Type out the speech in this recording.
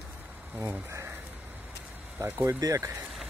Вот. Такой бег.